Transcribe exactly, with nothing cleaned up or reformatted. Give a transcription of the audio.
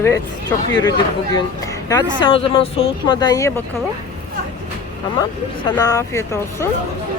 Evet, çok yürüdük bugün. Hadi sen o zaman soğutmadan ye bakalım. Tamam. Sana afiyet olsun.